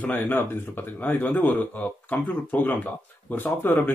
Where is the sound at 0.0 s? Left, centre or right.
Left.